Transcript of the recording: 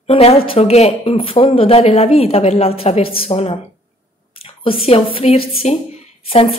Non è altro che, in fondo, dare la vita per l'altra persona, ossia offrirsi senza